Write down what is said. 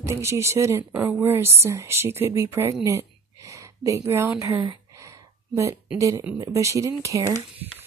She shouldn't, or worse, she could be pregnant. They ground her, but she didn't care.